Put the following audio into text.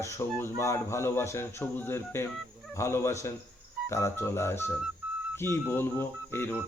সবুজ মাঠ ভালোবাসেন, সবুজের প্রেম ভালোবাসেন, তারা চলে আসেন। কি বলবো, এই রোড।